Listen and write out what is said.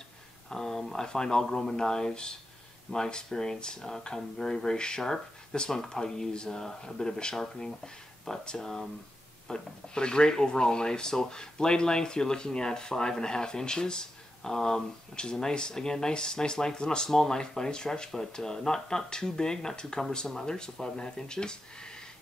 I find all Grohmann knives, in my experience, come very, very sharp. This one could probably use a bit of a sharpening, but a great overall knife. So blade length, you're looking at 5.5 inches, which is a nice, again, nice length. It's not a small knife by any stretch, but not too big, not too cumbersome either. So 5.5 inches.